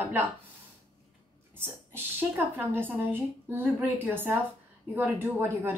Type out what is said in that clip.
Blah. So shake up from this energy, liberate yourself. You got to do what you got to